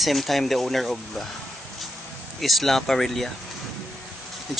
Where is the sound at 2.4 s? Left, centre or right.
Centre.